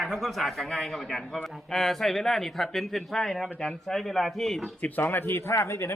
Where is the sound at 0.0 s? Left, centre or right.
Centre.